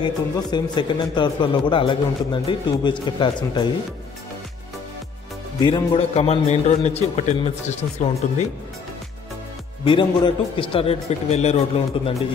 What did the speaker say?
అయితే ఉందో same second and third ఫ్లోర్లో కూడా అలాగే ఉంటుందండి. 2 BHK flats ఉంటాయి. బీరంగూడ కమాన్ మెయిన్ రోడ్ నుంచి ఒక 10 minutes డిస్టెన్స్లో ఉంటుంది. బీరంగూడ టు కిష్టారెడ్డిపేట వెళ్ళే రోడ్లో ఉంటుందండి.